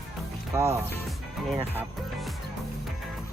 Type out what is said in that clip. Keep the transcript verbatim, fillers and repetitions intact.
ก็นี่นะครับ